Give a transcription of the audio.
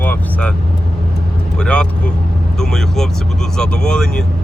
Все в порядку. Думаю, хлопці будуть задоволені.